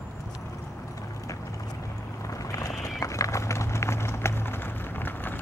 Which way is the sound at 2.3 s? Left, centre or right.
Left.